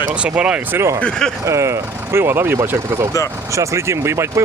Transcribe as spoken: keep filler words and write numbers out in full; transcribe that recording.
Собираем, Серега. Е, пиво, да, в'їбать, як ти казав? Да. Сейчас летим їбать пиво.